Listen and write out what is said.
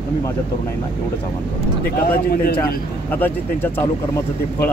मी माझ्या तरुणाईंना एवढंच आवाहन करतो. ते कदाचित त्यांच्या चालू कर्माचं ते फळ.